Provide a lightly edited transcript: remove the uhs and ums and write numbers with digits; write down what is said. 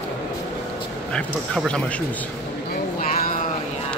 I have to put covers on my shoes. Oh, wow, yeah.